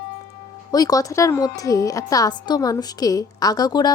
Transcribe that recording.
ওই কথাটার মধ্যে একটা আস্ত মানুষকে আগাগোড়া।